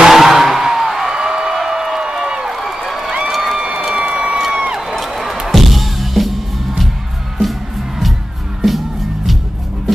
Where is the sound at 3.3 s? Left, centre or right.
Centre.